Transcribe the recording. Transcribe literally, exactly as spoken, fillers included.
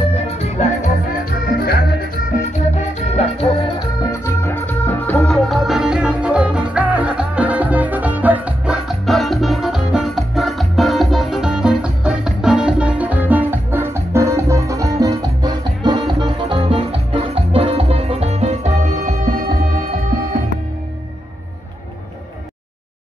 Y la costa grande y la costa chica. Puro movimiento. ¡Ay, ay, ay!